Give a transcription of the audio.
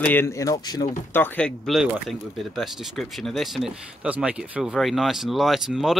In optional duck egg blue, I think would be the best description of this, and it does make it feel very nice and light and modern.